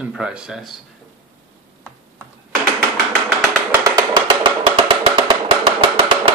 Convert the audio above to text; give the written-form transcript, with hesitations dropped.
Process.